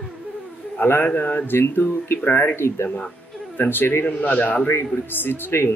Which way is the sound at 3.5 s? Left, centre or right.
Left.